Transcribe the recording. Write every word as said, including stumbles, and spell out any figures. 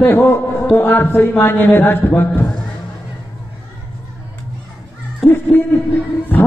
हो तो आप सही मायने में राष्ट्रभक्त हो। जिस दिन।